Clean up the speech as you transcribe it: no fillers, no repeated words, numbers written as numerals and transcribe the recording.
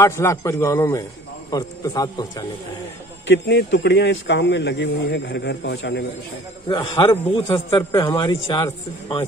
8 लाख परिवारों में प्रसाद पहुंचाने का है। कितनी टुकड़ियां इस काम में लगी हुई हैं घर घर पहुंचाने में प्रसाद? हर बूथ स्तर पे हमारी 4 से 5।